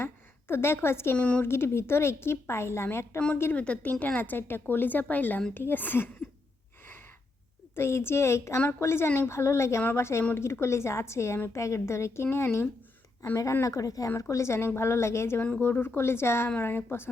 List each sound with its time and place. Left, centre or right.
0.0 s a sound: left
1.1 s speech: left
1.4 s a woman's voice: left
3.5 s speech: left
7.8 s a woman's voice: left
9.0 s speech: left
9.3 s a woman's voice: left
13.3 s speech: left
14.2 s a woman's voice: left
15.4 s speech: centre
15.6 s a woman's voice: left